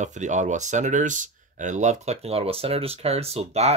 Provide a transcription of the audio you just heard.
For the Ottawa Senators. And I love collecting Ottawa Senators cards, so that